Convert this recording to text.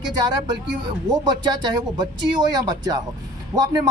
जा रहा है, बल्कि वो बच्चा, चाहे वो बच्ची हो या बच्चा हो, वो अपने।